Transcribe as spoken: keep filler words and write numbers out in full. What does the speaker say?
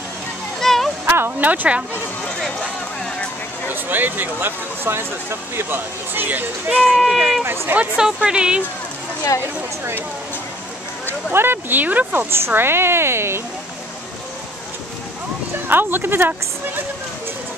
No. Oh, no trail. This way, take a left at the sign that says Tough to Be a Bug. You'll see the entrance. Yay! Oh, it's so pretty. Yeah, beautiful tree. What a beautiful tree. Oh, look at the ducks.